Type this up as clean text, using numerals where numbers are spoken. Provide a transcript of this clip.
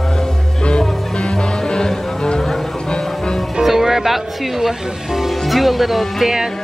So we're about to do a little dance.